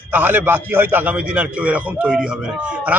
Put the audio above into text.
তাহলে বাকি হয়তো আগামী দিন আর কেউ এরকম তৈরি হবে না। আর।